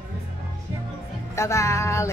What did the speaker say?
得啦。